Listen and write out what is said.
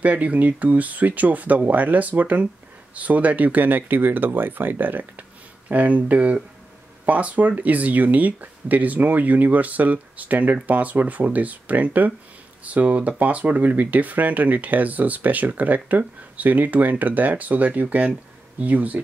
You need to switch off the wireless button so that you can activate the Wi-Fi Direct. And password is unique. There is no universal standard password for this printer. So the password will be different and it has a special character. So you need to enter that so that you can use it.